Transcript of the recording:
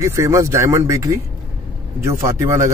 Famous diamond bakery जो फातिमा नगर।